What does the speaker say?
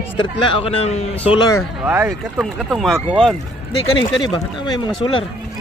Street light o kanang solar. Ay, katong mga kuan. Di kani ba? Na may mga solar.